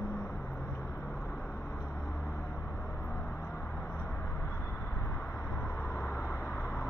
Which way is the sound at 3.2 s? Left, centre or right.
Left.